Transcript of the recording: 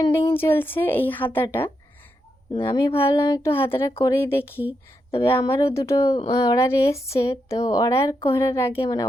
Trending চলছে এই হাতাটা। আমি ভাবলাম একটু হাতাটা করেই দেখি, তবে আমারও দুটো অর্ডার এসছে। তো অর্ডার করার আগে মানে।